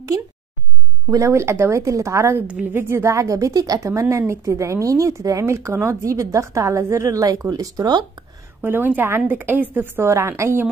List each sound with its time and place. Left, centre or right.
1.1 s speech: right
2.6 s speech: right
8.6 s a woman's voice: right